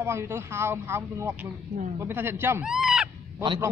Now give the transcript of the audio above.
មកទៅហើមហើមទៅងាប់បើមានថាចិញ្ចឹម។ បើ